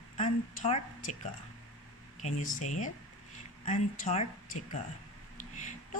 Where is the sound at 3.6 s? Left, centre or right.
Left.